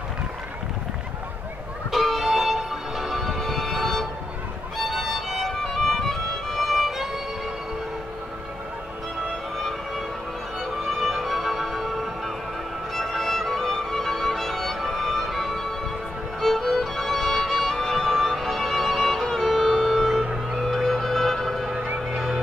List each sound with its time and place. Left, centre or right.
1.9 s music: centre
9.6 s music: centre
20.2 s music: centre
20.6 s music: centre